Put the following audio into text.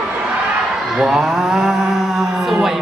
ว้าว สวย